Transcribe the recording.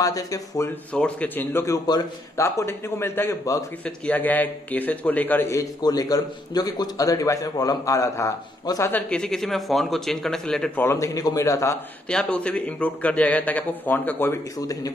बात है इसके फुल सोर्स के चेंजलॉग के ऊपर, तो आपको देखने को मिलता है कि बग फिक्स किया गया है केसेज को लेकर, एज को लेकर, जो कि कुछ अदर डिवाइस में प्रॉब्लम आ रहा था और साथ साथ किसी किसी में फोन को चेंज करने से रिलेटेड प्रॉब्लम देखने को मिल रहा था, तो यहाँ पे उसे भी इंप्रूव कर दिया गया है ताकि आपको फोन का कोई भी इशू देखने।